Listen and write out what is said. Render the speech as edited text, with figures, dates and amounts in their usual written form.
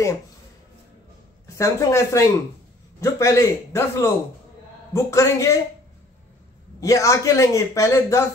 Samsung S9 जो पहले 10 लोग बुक करेंगे ये आके लेंगे, पहले 10।